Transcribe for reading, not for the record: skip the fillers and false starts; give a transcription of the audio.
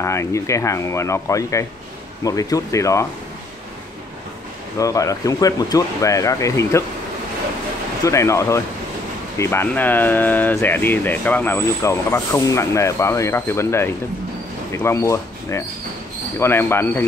Những cái hàng mà nó có những cái một cái chút gì đó nó gọi là khiếm khuyết một chút về các cái hình thức chút này nọ thôi thì bán rẻ đi để các bác nào có nhu cầu mà các bác không nặng nề quá về các cái vấn đề hình thức thì các bác mua. Đấy. Thì con này em bán thanh.